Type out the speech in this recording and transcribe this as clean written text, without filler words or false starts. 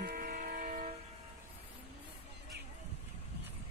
(no speech)